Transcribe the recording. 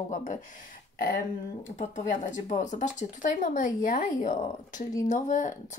Mogłaby podpowiadać, bo zobaczcie, tutaj mamy jajo, czyli nowe,